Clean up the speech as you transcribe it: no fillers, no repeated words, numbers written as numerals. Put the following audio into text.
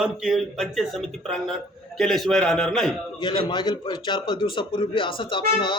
की पंचायत समिती प्रांगणात केल्याशिवाय राहणार नाही. गेल्या मागील 4-5 दिवसापूर्वी असंच आपण.